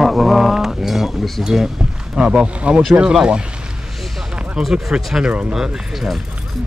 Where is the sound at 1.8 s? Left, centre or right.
Right.